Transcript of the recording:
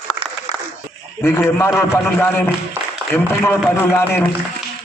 మీకు ఎంఆర్ఓ పనులు కానివ్వండి, ఎంపీడీఓ పనులు కానివ్వండి.